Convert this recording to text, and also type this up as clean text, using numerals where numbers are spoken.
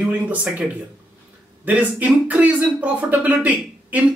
During the second year. There is increase in profitability in